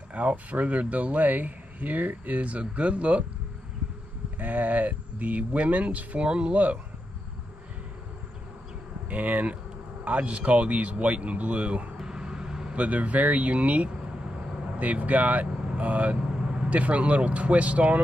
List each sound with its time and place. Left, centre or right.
0.1 s speech: right
4.4 s speech: right
9.1 s speech: right
12.0 s vehicle: centre
12.7 s speech: right
15.4 s vehicle: right
15.8 s speech: right
16.2 s speech: right